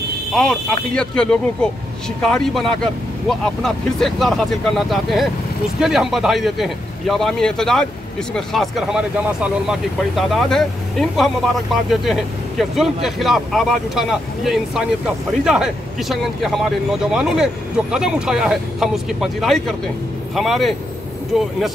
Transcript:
और अक़लियत के लोगों को शिकारी बनाकर वो अपना फिर से इक़्तिदार हासिल करना चाहते हैं, उसके लिए हम बधाई देते हैं। ये अवामी एहतजाज, इसमें ख़ासकर हमारे जमा साल उलमा की एक बड़ी तादाद है, इनको हम मुबारकबाद देते हैं कि जुल्म के ख़िलाफ़ आवाज़ उठाना ये इंसानियत का फरीज़ा है। किशनगंज के हमारे नौजवानों ने जो कदम उठाया है, हम उसकी पजीराई करते हैं। हमारे जो।